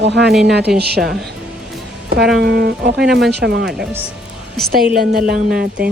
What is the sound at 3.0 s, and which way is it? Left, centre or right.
Speech, centre.